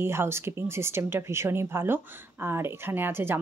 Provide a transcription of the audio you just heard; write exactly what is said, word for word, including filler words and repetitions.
এই হাউসকিপিং সিস্টেমটা ভীষণই ভালো। আর এখানে আছে জামা।